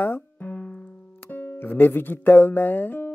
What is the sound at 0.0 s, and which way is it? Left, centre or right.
Music, left.